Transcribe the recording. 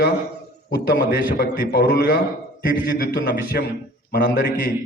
ఉత్తమ దేశభక్తి పౌరులుగా తీర్చిదిద్దుతున్న విషయం మనందరికీ.